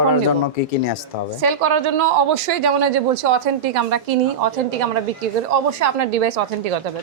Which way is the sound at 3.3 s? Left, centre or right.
Right.